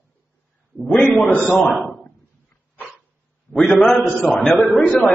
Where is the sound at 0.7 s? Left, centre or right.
Centre.